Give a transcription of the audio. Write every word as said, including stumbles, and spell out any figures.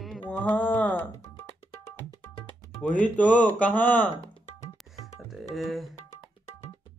वहाँ। वही तो, कहाँ? अरे।